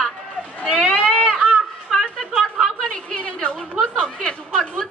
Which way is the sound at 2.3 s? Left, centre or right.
Right.